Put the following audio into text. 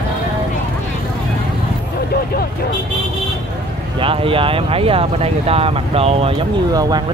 Dạ thì em thấy bên đây người ta mặc đồ giống như quan lính.